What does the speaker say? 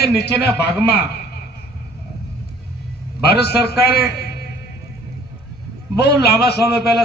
નીચેના ભાગમાં ભારત સરકારે બહુ લાંબા સમય પહેલા.